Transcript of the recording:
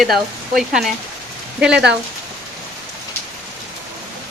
দাও, ওইখানে ঢেলে দাও।